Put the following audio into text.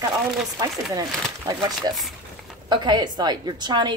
Got all the little spices in it. Like, watch this. Okay, it's like your Chinese.